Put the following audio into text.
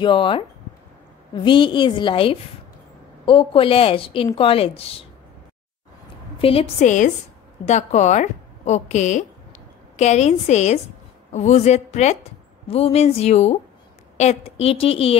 Your, vie is life, au collège, in college. Philip says, d'accord, okay. Karine says, vous êtes prête? Vous means you, êtes, E-T-E.